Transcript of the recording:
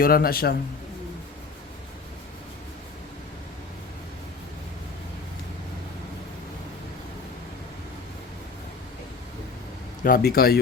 Na siya. Grabe kayo.